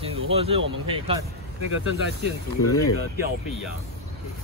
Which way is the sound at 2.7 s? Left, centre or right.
Left.